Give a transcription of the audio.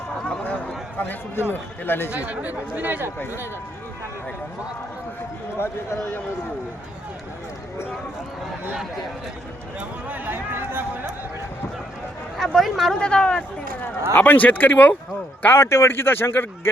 बैल मारू देता वाटते. आपण शेतकरी भाऊ, काय वाटते वडकीचा शंकर?